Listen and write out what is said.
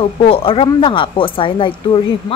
Pawh ram dangah pawh cyanide tur hi.